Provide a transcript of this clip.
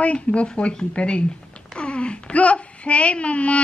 Oi, gofou aqui, peraí. Gofei, mamãe.